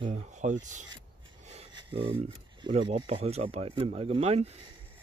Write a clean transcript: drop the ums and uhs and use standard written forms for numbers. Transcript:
Holz oder überhaupt bei Holzarbeiten im Allgemeinen.